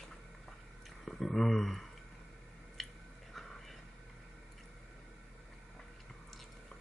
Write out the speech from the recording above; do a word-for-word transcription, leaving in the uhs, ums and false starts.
Mm.